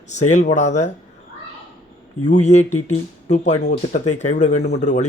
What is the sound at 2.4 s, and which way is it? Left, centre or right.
Speech, left.